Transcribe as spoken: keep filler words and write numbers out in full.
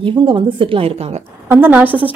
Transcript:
இவங்க வந்து செட்டில் ஆயிருக்காங்க. அந்த நார்சிசிஸ்ட்.